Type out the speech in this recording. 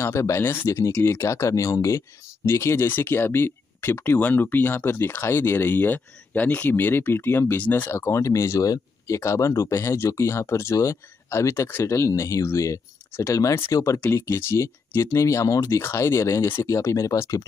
यहाँ पे बैलेंस देखने के लिए क्या करने होंगे, देखिए जैसे कि अभी 51 रुपी यहाँ पर दिखाई दे रही है, यानी कि मेरे Paytm business account में जो है 51 रुपये हैं, जो कि यहाँ पर जो है अभी तक सेटल नहीं हुए है। सेटलमेंट्स के ऊपर क्लिक कीजिए, जितने भी अमाउंट दिखाई दे रहे हैं, जैसे कि यहाँ पे मेरे पास 50।